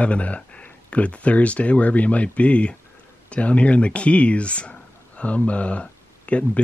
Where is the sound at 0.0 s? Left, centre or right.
Left.